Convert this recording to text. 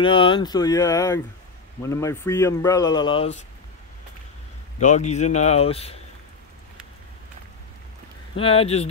On, so yeah, one of my free umbrellas. Doggies in the house. I just